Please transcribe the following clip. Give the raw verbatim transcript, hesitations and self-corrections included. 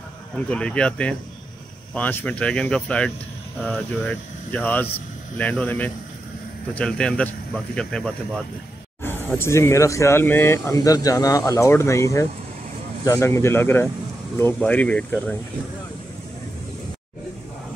उनको लेके आते हैं। पाँच मिनट रह गए उनका फ़्लाइट जो है जहाज़ लैंड होने में, तो चलते हैं अंदर, बाकी करते हैं बातें बाद में। अच्छा जी, मेरा ख्याल में अंदर जाना अलाउड नहीं है, जहाँ तक मुझे लग रहा है। लोग बाहर ही वेट कर रहे हैं।